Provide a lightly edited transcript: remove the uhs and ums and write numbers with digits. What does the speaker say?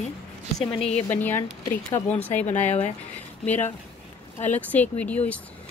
जैसे मैंने ये बनियान ट्री का बोनसाई बनाया हुआ है, मेरा अलग से एक वीडियो इस